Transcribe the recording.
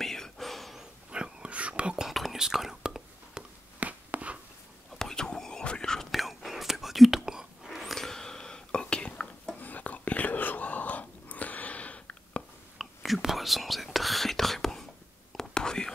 Mais voilà, moi je suis pas contre une escalope. Après tout, on fait les choses bien ou on le fait pas du tout. Hein. Ok, d'accord. Et le soir, du poisson, c'est très très bon. Vous pouvez.